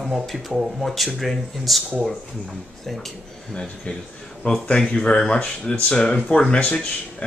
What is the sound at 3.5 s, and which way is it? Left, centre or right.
Speech, centre.